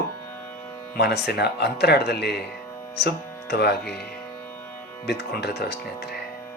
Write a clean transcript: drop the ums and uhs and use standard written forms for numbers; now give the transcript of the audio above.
ಮನಸ್ಸಿನ ಅಂತರಾಳದಲ್ಲಿ ಸುಪ್ತವಾಗಿ ಬಿದ್ಕೊಂಡಿರ್ತವೆ ಸ್ನೇಹಿತರೆ.